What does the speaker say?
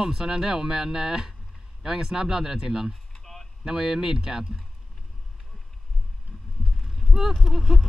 Bromsen ändå, men jag har ingen snabbladdare till den. Den var ju midcap.